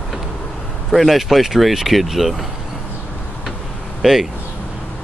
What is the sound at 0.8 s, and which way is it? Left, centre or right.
Speech, centre.